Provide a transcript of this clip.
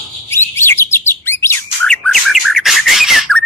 (no speech)